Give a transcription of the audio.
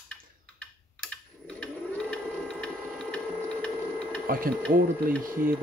I can audibly hear